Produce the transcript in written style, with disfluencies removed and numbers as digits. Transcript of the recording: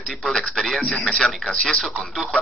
Tipo de experiencias mesiánicas y eso condujo a